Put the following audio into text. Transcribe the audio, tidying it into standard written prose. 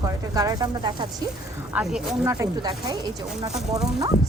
এটা গাড়াটা আমরা দেখাচ্ছি, আগে ওড়নাটা একটু দেখাই। এই যে ওড়নাটা বড় ওড়না।